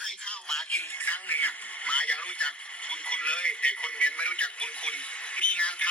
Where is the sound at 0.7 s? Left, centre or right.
Left.